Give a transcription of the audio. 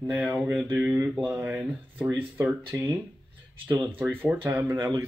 Now we're going to do line 313, still in 3/4 time, and now look at